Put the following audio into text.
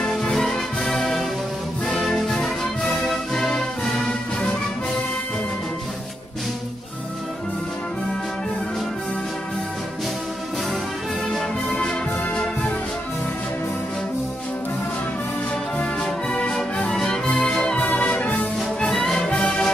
(no speech)